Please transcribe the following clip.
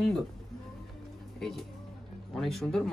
সুন্দর, এই যে অনেক সুন্দর।